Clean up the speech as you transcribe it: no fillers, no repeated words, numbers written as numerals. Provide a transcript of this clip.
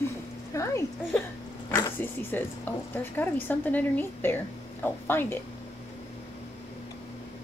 Hi. And Sissy says, oh, there's got to be something underneath there. Oh, find it.